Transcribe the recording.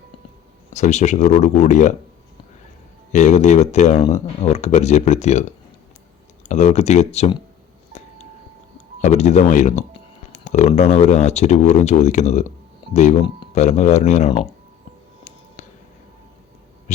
സവിശേഷതകളോട് കൂടിയ ഏകദൈവത്തെയാണ് അവർക്ക് പരിചയപ്പെടുത്തിയത്. അതവർക്ക് തികച്ചും അപരിചിതമായിരുന്നു. അതുകൊണ്ടാണ് അവർ ആശ്ചര്യപൂർവ്വം ചോദിക്കുന്നത്, ദൈവം പരമകാരുണികനാണോ?